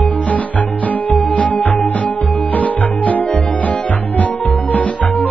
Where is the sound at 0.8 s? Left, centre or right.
Left.